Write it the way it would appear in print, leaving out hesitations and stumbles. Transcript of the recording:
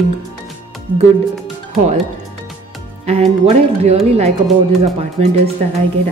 Good hall. And what I really like about this apartment is that I get